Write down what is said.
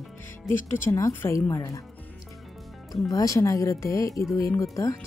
ಇದಿಷ್ಟು ಚೆನ್ನಾಗಿ ಫ್ರೈ ಮಾಡೋಣ. ತುಂಬ ಚೆನ್ನಾಗಿರುತ್ತೆ ಇದು. ಏನು ಗೊತ್ತಾ?